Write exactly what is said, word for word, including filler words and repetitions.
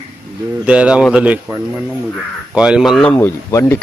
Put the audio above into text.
ഇതേതാ മുതല്? കൊൽമണ്ണം മുരി. കോയൽമന്നം മൂരി വണ്ടി.